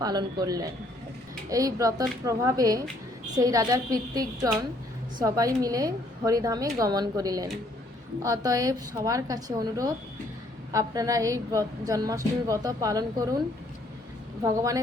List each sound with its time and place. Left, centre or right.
0.0 s a woman's voice: centre
14.4 s a woman's voice: centre